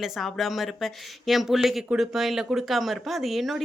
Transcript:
இல்லை சாப்பிடாம இருப்பேன். என் பிள்ளைக்கு கொடுப்பேன், இல்லை கொடுக்காம இருப்பேன். அது என்னுடைய.